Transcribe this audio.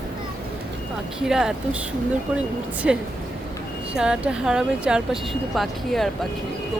পাখিরা এত সুন্দর করে উঠছে, সারাটা হারামের চারপাশে শুধু পাখি আর পাখি।